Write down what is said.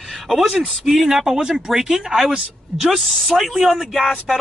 I wasn't speeding up, I wasn't braking, I was just slightly on the gas pedal.